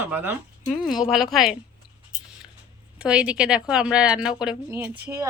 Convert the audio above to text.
বাদাম? ও ভালো খায়। তো এইদিকে দেখো আমরা রান্নাও করে নিয়েছি।